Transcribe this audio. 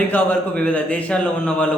America వరకు వివిధ దేశాల్లో ఉన్న వాళ్ళు.